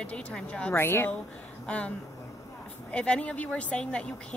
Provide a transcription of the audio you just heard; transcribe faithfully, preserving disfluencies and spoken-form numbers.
A daytime job. Right. So, um, if any of you are saying that you can't.